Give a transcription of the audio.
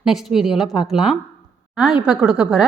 Next வீடியோவில் பார்க்கலாம். நான் இப்போ கொடுக்க போகிற